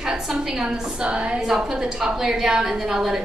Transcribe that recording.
Cut something on the side. I'll put the top layer down and then I'll let it